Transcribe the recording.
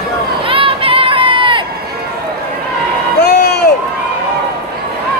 Go, Merrick! Go!